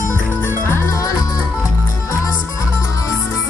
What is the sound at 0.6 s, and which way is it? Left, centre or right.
Music, left.